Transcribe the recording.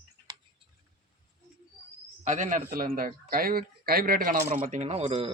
அதே நேரத்தில் இந்த ஹைபிரிட் கனகாம்பரம் பார்த்திங்கன்னா ஒரு